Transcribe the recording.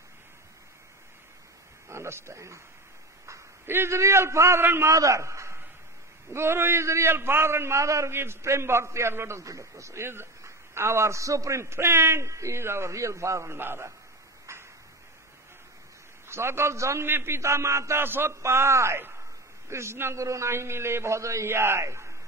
Understand? He is real father and mother. Guru is real father and mother who gives Prem Bhakti at lotus feet of Krishna. He is our supreme friend, he is our real father and mother. সকল জন্মে পিতা মাতা সব পায়, কৃষ্ণ গুরু নাহি মিলে ভজ হিয়ায়।